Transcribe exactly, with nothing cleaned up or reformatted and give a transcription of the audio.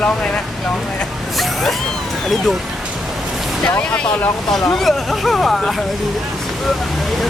ร้องไงนะร้องไงนะ อันนี้ดูด ร้องเอาตอนร้องเอาตอนร้อง